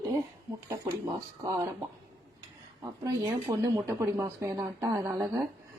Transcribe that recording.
முட்டை பொடி மாஸ் காரமாக. அப்புறம் என் பொண்ணு முட்டை பொடி மாஸ் வேணான்ட்டா, அதனால.